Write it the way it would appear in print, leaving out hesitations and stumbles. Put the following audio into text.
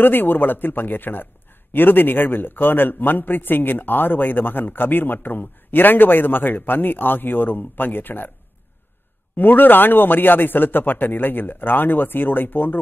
இறுதி ஊர்வலத்தில் பங்கேற்றனர். இறுதி நிகழ்வில் கர்னல் மன்பிரீத் சிங்கின் 6 வயது மகன் கபீர் மற்றும் 2 வயது மகள் பன்னி ஆகியோரும் பங்கேற்றனர். முழு ராணுவ மரியாதை செலுத்தப்பட்ட நிலையில் ராணுவ சீருடை போன்று